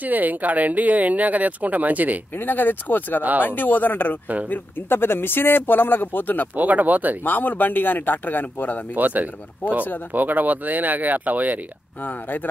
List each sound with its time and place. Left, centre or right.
0.0 s speech: right
2.3 s a man's voice: left
3.2 s speech: right
3.4 s a man's voice: left
6.5 s speech: right
7.2 s a man's voice: left
8.9 s speech: right
12.0 s a man's voice: left